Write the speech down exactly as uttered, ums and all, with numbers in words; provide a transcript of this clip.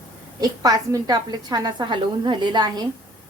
एक पाच मिनिटं आपले छान असं हलवून झालेलं आहे.